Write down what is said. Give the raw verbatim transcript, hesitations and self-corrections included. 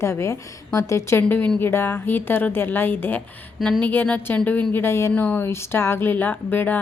ಇದ್ದಾವೆ. ಮತ್ತು ಚೆಂಡುವಿನ ಗಿಡ ಈ ಥರದ್ದೆಲ್ಲ ಇದೆ. ನನಗೇನೋ ಚೆಂಡುವಿನ ಗಿಡ ಏನು ಇಷ್ಟ ಆಗಲಿಲ್ಲ, ಬೇಡ.